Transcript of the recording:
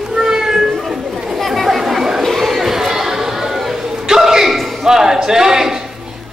Cookies! What, Cookies!